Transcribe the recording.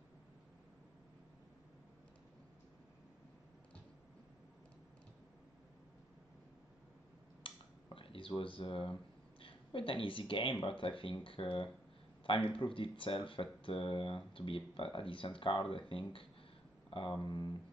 Okay, this was quite an easy game, but I think Tamiyo proved itself to be a decent card, I think.